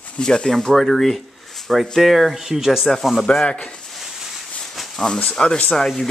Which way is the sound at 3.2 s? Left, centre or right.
Left.